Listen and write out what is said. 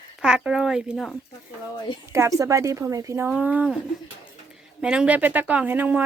ผักลอยพี่น้อง ผักลอย กับสบายดีพ่อแม่พี่น้อง แม่น้องเดือนเป็นตะกล่องให้น้องมอ